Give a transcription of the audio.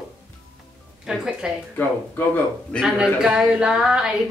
Go quickly. Go, go, go. Angola.